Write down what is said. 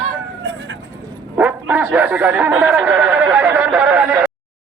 उत्कृष्ट या ठिकाणी सुंदर अशा प्रकारे गाडी घेऊन परत आले.